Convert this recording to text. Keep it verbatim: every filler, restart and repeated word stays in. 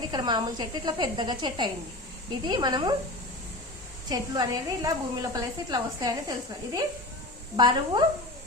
ఇక్కడ మామూలు చెట్టు ఇట్లా పెద్దగా చెట్టు అయింది. ఇది మనము చెట్లు అనేవి ఇలా భూమి లోపలేసి ఇట్లా వస్తాయని తెలుసు. ఇది బరువు.